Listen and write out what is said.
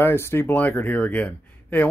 Hi, Steve Blankard here again. Hey, I